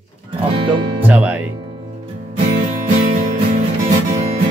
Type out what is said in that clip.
Achtung, zwei.